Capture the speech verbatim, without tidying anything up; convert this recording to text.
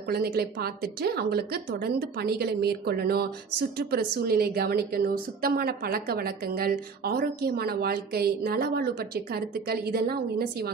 குழந்தைகளை பார்த்துட்டு அவங்களுக்கு தொடர்ந்து பணிகளை மேற்கொள்ளணும், சுற்றுப்புற சூழ்நிலை கவனிக்கணும், சுத்தமான பழக்க வழக்கங்கள், ஆரோக்கியமான வாழ்க்கை, நலவாழ்வு பற்றிய கருத்துக்கள், இதெல்லாம் அவங்க என்ன செய்வாங்க?